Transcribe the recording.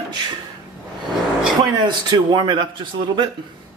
Point is to warm it up just a little bit.